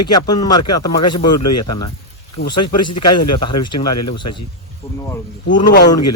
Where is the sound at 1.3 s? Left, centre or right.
Left.